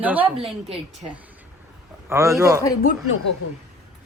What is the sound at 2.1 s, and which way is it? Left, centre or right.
Speech, centre.